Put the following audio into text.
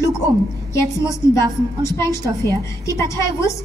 Schlug um. Jetzt mussten Waffen und Sprengstoff her. Die Partei wusste,